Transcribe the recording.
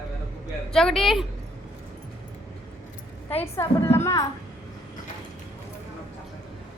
ஜோகுட்டி, தயிர் சாப்பிடலாமா?